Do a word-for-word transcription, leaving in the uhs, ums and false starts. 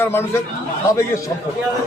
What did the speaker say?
মানুষের আবেগের সম্পদ।